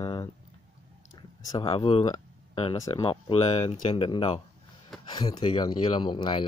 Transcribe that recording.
Sao Hỏa Vương á, nó sẽ mọc lên trên đỉnh đầu. Thì gần như là một ngày.